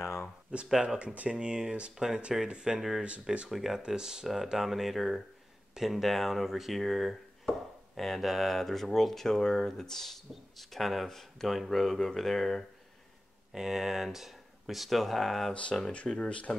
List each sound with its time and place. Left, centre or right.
0.5 s speech: right
1.3 s speech: right
3.4 s speech: centre
3.8 s speech: centre
13.5 s speech: centre
16.1 s speech: left